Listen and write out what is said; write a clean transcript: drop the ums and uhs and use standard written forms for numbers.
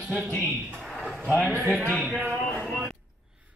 15. Times 15.